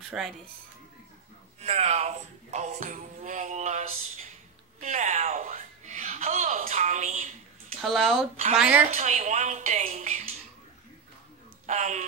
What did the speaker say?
Try this. Now, okay, one last. Now, hello, Tommy. Hello, Viner? I want to tell you one thing.